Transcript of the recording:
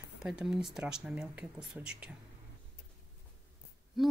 Поэтому не страшно мелкие кусочки. Ну,